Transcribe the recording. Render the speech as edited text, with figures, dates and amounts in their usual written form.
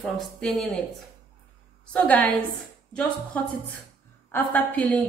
From staining it. So guys, just cut it after peeling.